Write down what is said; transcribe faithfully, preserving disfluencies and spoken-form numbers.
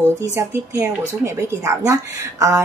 Video tiếp theo của shop mẹ bé Thị Thảo nhé. À,